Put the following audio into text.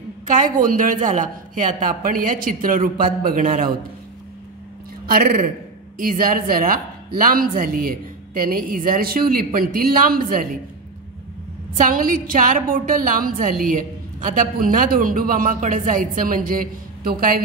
काय गोंधळ झाला हे आता आपण या चित्ररूपात बघणार आहोत. अर्र, इजार जरा लांब झाली आहे. त्याने इजार शिवली पण ती लांब झाली, चांगली 4 बोटं लांब झाली आहे. आता पुन्हा धोंडूमामाकडे जायचं म्हणजे तो काय.